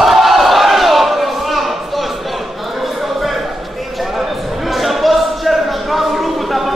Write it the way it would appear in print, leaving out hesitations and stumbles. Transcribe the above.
Iljuša, poslije čep na pravu ruku da.